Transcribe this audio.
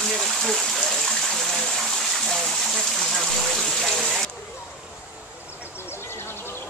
Near the court.